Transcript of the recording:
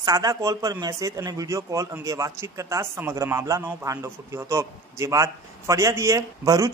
સાદા કોલ પર મેસેજ અને વિડીયો કોલ અંગે વાતચીત કરતા સમગ્ર મામલાનો ભાંડો ફૂટ્યો હતો. જે બાદ ફરિયાદીએ ભરૂચ